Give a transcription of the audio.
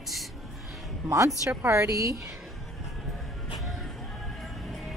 Monster Party.